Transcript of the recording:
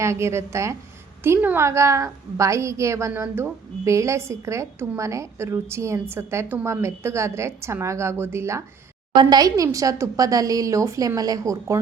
ಆಗಿರುತ್ತೆ. ತಿನ್ನುವಾಗ ಬಾಯಿಗೆ ಒಂದೊಂದು ಬೇಳೆ ಸಿಕ್ಕರೆ ತುಂಬಾ ರುಚಿ ಅನಿಸುತ್ತೆ. ತುಂಬ ಮೆತ್ತಗಾದರೆ ಚೆನ್ನಾಗಾಗೋದಿಲ್ಲ. ಒಂದು 5 ನಿಮಿಷ ತುಪ್ಪದಲ್ಲಿ ಲೋ ಫ್ಲೇಮಲ್ಲೇ ಹುರ್ಕೊಂಡು.